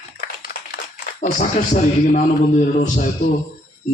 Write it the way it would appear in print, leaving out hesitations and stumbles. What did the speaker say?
ಸಾಕಷ್ಟು ಸಾರಿ ಈಗ ನಾನು ಬಂದು 2 ವರ್ಷ ಆಯಿತು.